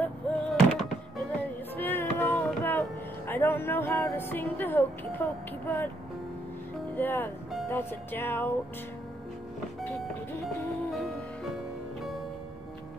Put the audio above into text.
And then you spin it all about. I don't know how to sing the hokey pokey, but yeah, that's a doubt.